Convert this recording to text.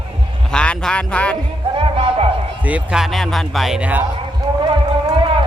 ผ่านผ่านผ่าน 10 คะแนนผ่านไปนะครับ ดูด้วยดูด้วย